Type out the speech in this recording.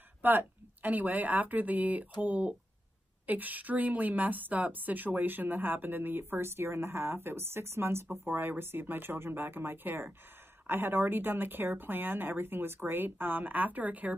But anyway, after the whole extremely messed up situation that happened in the first year and a half, it was 6 months before I received my children back in my care. I had already done the care plan. Everything was great. After a care